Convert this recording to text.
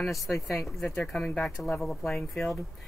Honestly think that they're coming back to level the playing field.